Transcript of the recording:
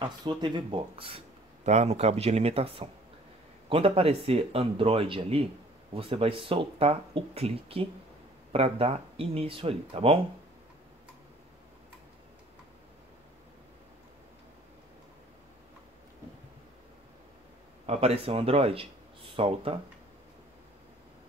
A sua TV Box, tá? No cabo de alimentação. Quando aparecer Android ali, você vai soltar o clique para dar início ali, tá bom? Apareceu Android, solta.